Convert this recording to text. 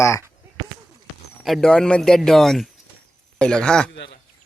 Don म्हणते don हा.